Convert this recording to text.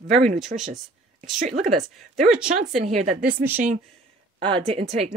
Very nutritious. Extreme. Look at this. There are chunks in here that this machine didn't take.